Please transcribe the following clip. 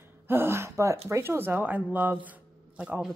But Rachel Zoe, I love like all the